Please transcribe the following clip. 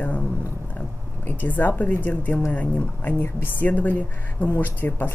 эти заповеди, где мы о них беседовали. Вы можете